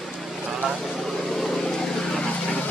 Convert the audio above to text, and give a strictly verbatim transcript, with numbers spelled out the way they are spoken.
Đó.